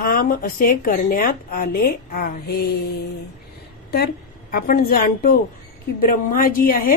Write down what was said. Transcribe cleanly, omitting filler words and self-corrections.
धाम असे करण्यात आले आहे. तर आपण जाणतो की ब्रह्माजी आहेत.